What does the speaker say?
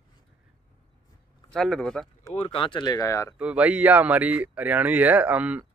चल तो बता। और कहाँ चलेगा यार। तो भाई यह हमारी हरियाणवी है, हम।